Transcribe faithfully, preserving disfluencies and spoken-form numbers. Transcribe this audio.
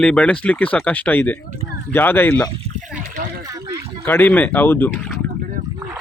ಇಲ್ಲಿ ಬೆಳೆಸಲಿಕ್ಕೆ ಸಹ ಕಷ್ಟ ಇದೆ, ಜಾಗ ಇಲ್ಲ, ಕಡಿಮೆ. ಹೌದು.